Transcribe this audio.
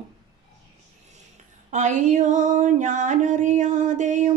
അയ്യോ ഞാനറിയാതെയും.